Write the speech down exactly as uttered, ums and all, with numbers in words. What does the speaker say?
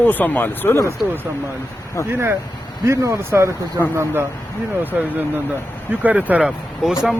Oğuzhan Mahallesi öyle mi? Burası da Oğuzhan Mahallesi. Yine bir nolu Sağlık Ocağı'ndan da, bir nolu Sağlık Ocağı'ndan da yukarı taraf Oğuzhan.